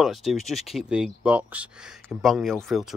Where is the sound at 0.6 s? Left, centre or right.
Left.